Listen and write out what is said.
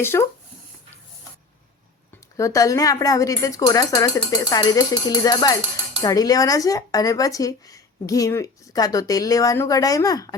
લઈશું. તો તલને આપણે આવી રીતે જ કોરા સરસ રીતે સારી રીતે શેકી લીધા બાદ કાઢી લેવાના છે અને પછી ઘી કાં તો તેલ લેવાનું કઢાઈમાં.